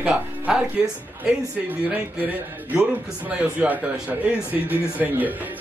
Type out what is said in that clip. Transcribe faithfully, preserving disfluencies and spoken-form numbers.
Herkes en sevdiği renkleri yorum kısmına yazıyor arkadaşlar. En sevdiğiniz rengi.